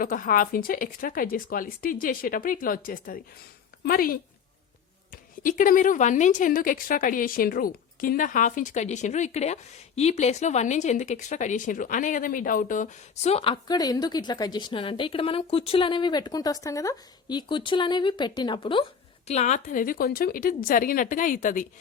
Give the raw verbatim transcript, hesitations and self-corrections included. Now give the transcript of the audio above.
ఒక half inch extra cut చేసుకోవాలి. Stitch చేసేటప్పుడు ఇట్లా వచ్చేస్తుంది. మరి ఇక్కడ మీరు వన్ ఇంచ్ ఎందుకు ఎక్స్ట్రా కట్ చేసిండ్రు, కింద half inch cut చేసిండ్రు, ఇక్కడ ఈ ప్లేస్లో వన్ ఇంచ్ ఎందుకు ఎక్స్ట్రా కట్ చేసిండ్రు అనే కదా మీ డౌట్. సో అక్కడ ఎందుకు ఇట్లా కట్ చేసినానంటే ఇక్కడ మనం కుచ్చులు అనేవి పెట్టుకుంటూ వస్తాం కదా, ఈ కుచ్చులు అనేవి పెట్టినప్పుడు క్లాత్ అనేది కొంచెం ఇటు జరిగినట్టుగా అవుతుంది.